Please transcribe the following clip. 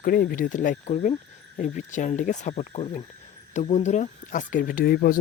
করে এই ভিডিওতে লাইক করবেন, এই চ্যানেলটিকে সাপোর্ট করবেন। তো বন্ধুরা, আজকের ভিডিও এই পর্যন্ত।